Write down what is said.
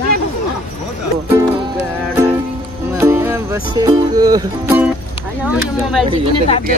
माया बसेको। होइन हौ, यो मोबाइल चाहिँ किन ताप्दै?